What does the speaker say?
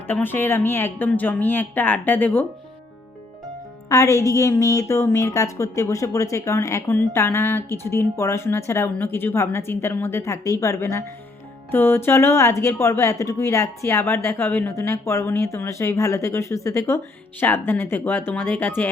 কর্তামশাইয়ের আমি একদম জমিয়ে একটা আড্ডা দেবো। আর এইদিকে মেয়ে তো মেয়ের কাজ করতে বসে পড়েছে, কারণ এখন টানা কিছুদিন পড়াশোনা ছাড়া অন্য কিছু ভাবনা চিন্তার মধ্যে থাকতেই পারবে না। তো চলো আজকের পর্ব এতটুকুই রাখছি, আবার দেখা হবে নতুন এক পর্ব নিয়ে। তোমরা সবাই ভালো থেকো, সুস্থ থেকো, সাবধানে থেকো। আর তোমাদের কাছে।